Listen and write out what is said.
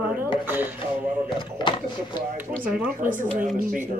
Colorado got quite the surprise when she turned around to see her.